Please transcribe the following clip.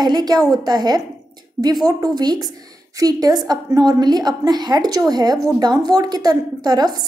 पहले क्या होता है, before 2 weeks foetus normally अपना हेड जो है वो डाउनवर्ड की तरफ।